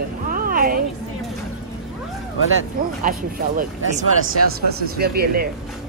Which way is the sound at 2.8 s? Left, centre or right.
Right.